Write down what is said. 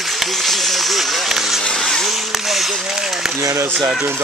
Deanna's doing.